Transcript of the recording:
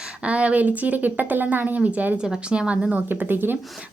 വേലിച്ചീര കിട്ടത്തില്ലെന്നാണ് ഞാൻ വിചാരിച്ചത്. പക്ഷേ ഞാൻ വന്ന് നോക്കിയപ്പോഴത്തേക്കിനും